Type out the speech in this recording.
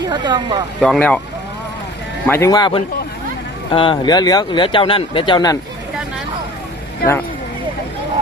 ที่เขาจองบอก จองแล้ว หมายถึงว่าเพิ่น เออเหลือเจ้านั่นเหลือเจ้านั่น เจ้านั้น นะ